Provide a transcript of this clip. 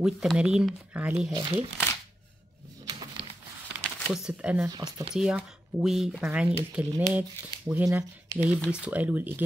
والتمارين عليها اهي، قصة أنا أستطيع ومعاني الكلمات، وهنا جايب لي السؤال والإجابة.